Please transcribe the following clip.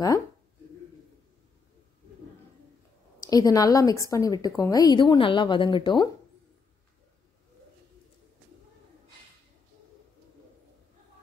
இது நல்லா மிக்ஸ் பண்ணி விட்டுக்கோங்க. இதுவும் நல்லா வதங்கட்டும்.